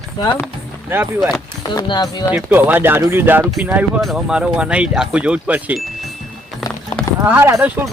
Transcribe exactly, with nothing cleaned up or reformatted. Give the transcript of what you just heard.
કેમ? ના પીવાય. કેમ ના પીવાય? એક તો હવે દારૂ દારૂ પીને આવ્યું હોય ને, હવે મારો વાના આખું જવું જ પડશે. હા હા, રાધા શું?